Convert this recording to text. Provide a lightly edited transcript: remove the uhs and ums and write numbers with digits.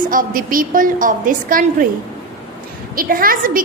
Of the people of this country. It has